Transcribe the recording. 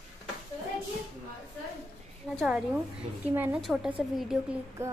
मैं चाह रही हूँ कि मैं ना छोटा सा वीडियो क्लिक।